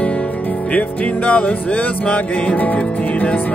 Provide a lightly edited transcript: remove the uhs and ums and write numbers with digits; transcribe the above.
$15 is my gain, 15 is my